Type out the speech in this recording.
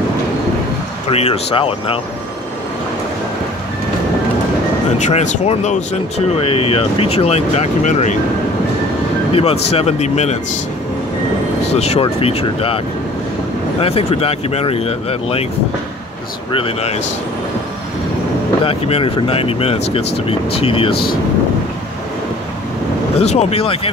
3 years solid now. And transform those into a feature-length documentary. Be about 70 minutes. This is a short feature doc. And I think for documentary, that length is really nice. Documentary for 90 minutes gets to be tedious. This won't be like